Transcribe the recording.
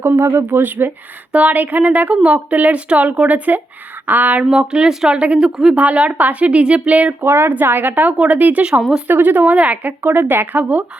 এরকমভাবে বসবে। তো আর এখানে দেখো মকটেলের স্টল করেছে, আর মকটেলের স্টলটা কিন্তু খুবই ভালো। আর পাশে ডিজে প্লে করার জায়গাটাও করে দিয়েছে। সমস্ত কিছু তোমাদের এক এক করে দেখাবো।